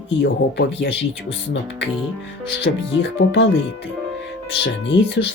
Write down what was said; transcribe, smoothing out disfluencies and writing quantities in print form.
І його пов'яжіть у снопки, щоб їх попалити. Пшеницю ж.